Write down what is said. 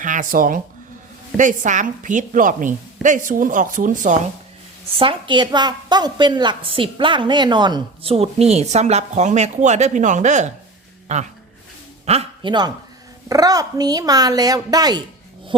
52 ได้ 3 ผิดรอบนี้ ได้ 0 ออก 02 สังเกตว่าต้องเป็นหลัก 10 ล่างแน่นอน สูตรนี้สำหรับของแม่ครัวเด้อพี่น้องเด้อ อ่ะ พี่น้อง รอบนี้มาแล้วได้